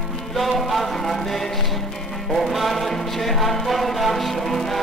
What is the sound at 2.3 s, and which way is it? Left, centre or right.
Music, centre.